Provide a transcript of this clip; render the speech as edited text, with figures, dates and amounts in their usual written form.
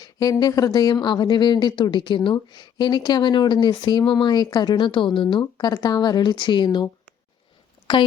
എന്റെ ഹൃദയം അവനുവേണ്ടി തുടിക്കുന്നു. എനിക്കവനോട് നിസ്സീമമായ കരുണ തോന്നുന്നു. കർത്താവ് അരുളിച്ചെയ്യുന്നു.